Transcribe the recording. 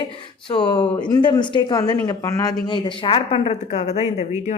So இந்த மிஸ்டேக்கை வந்து நீங்கள் பண்ணாதீங்க. இதை ஷேர் பண்ணுறதுக்காக தான் இந்த வீடியோ.